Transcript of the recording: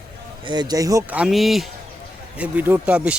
যাই হোক, আমি এই ভিডিওটা বেশি।